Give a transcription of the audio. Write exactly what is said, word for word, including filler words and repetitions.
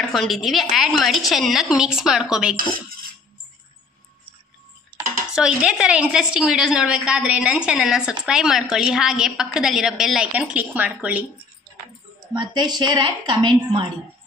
ಮಾಡ್ಕೊಂಡಿದ್ದೀವಿ. ಆ್ಯಡ್ ಮಾಡಿ ಚೆನ್ನಾಗಿ ಮಿಕ್ಸ್ ಮಾಡ್ಕೋಬೇಕು. ಸೊ ಇದೇ ಥರ ಇಂಟ್ರೆಸ್ಟಿಂಗ್ ವೀಡಿಯೋಸ್ ನೋಡಬೇಕಾದ್ರೆ ನನ್ನ ಚಾನಲ್ನ ಸಬ್ಸ್ಕ್ರೈಬ್ ಮಾಡ್ಕೊಳ್ಳಿ, ಹಾಗೆ ಪಕ್ಕದಲ್ಲಿರೋ bell icon click ಮಾಡ್ಕೊಳ್ಳಿ. ಮತ್ತು share and comment ಮಾಡಿ.